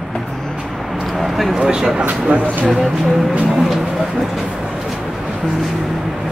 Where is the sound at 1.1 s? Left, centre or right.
Centre.